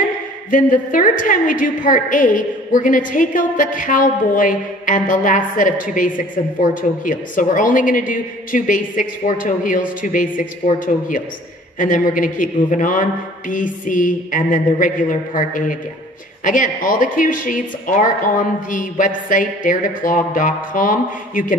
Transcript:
Then the third time we do part A, we're gonna take out the cowboy and the last set of 2 basics and 4 toe heels. So we're only gonna do 2 basics, 4 toe heels, 2 basics, 4 toe heels. And then we're gonna keep moving on, B, C, and then the regular part A again. Again, all the cue sheets are on the website, daretoclog.com. You can